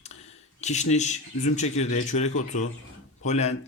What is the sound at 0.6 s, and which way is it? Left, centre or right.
Speech, centre.